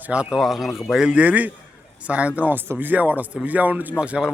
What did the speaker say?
శాతవాహనకు బయలుదేరి సాయంత్రం వస్తాం, విజయవాడ వస్తాం. విజయవాడ నుంచి మాకు శబరిమల.